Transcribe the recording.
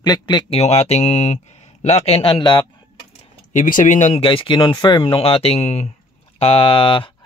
Click click yung ating lock and unlock. Ibig sabihin nun guys, kinonfirm nung ating